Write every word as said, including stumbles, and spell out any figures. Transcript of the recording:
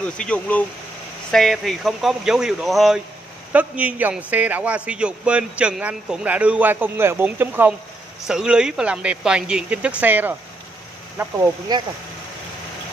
Người sử dụng luôn. Xe thì không có một dấu hiệu độ hơi. Tất nhiên dòng xe đã qua sử dụng, bên Trần Anh cũng đã đưa qua công nghệ bốn chấm không xử lý và làm đẹp toàn diện trên chiếc xe rồi. Nắp cabo cứng ngắc rồi.